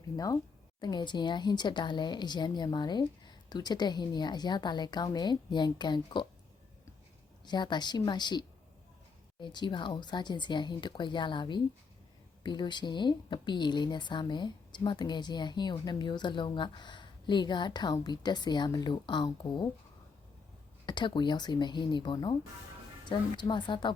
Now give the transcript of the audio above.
ပြီနော်။သူငယ်ချင်းကဟင်းချက်တာလည်းအရမ်းမြန်ပါတယ်။သူချက်တဲ့ဟင်းတွေကအရသာလည်းကောင်းတယ်မြန်ကန်ကော့ရသာရှိမှရှိကြည့်ပါအောင်စားချင်စရာဟင်းတစ်ခွက်ရလာပြီ။ပြီးလို့ရှိရင်ငပိရည်လေးနဲ့စားမယ်။ကျမသူငယ်ချင်းကဟင်းကိုနှစ်မျိုးစလုံးကလှေကားထောင်ပြီးတက်စရာမလိုအောင်ကိုအထက်ကိုရောက်စေမယ့်ဟင်းတွေပေါ့နော်။ကျမစားတော့။